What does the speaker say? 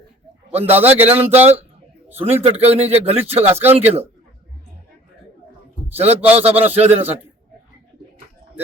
पण दादा गेल्यानंतर सुनील तटकरेंनी जे गलिच्छ राजकारण केलं शरद पवार साहेबांना श्रेय देण्यासाठी.